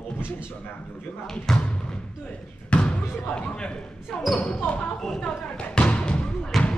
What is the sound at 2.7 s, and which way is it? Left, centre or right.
Speech, left.